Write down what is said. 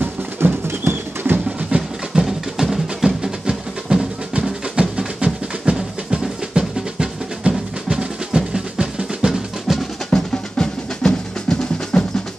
(no speech)